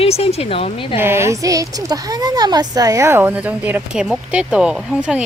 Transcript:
1cm 나옵니다. 네, 이제 이 친구 하나 남았어요. 어느 정도 이렇게 목대도 형성이.